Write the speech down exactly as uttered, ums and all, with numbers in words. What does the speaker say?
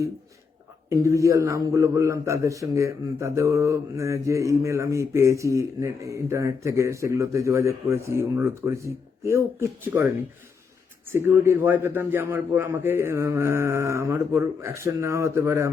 Individual নামগুলো বললাম, তাদের সঙ্গে উম, তাদেরও উম, যে ইমেল আমি পেয়েছি ইন্টারনেট থেকে, সেগুলোতে যোগাযোগ করেছি, অনুরোধ করেছি, কেউ কিচ্ছু করেনি। সিকিউরিটির ভয় পেতাম যে আমার উপর আমাকে আহ, আমার উপর অ্যাকশন নেওয়া হতে পারে।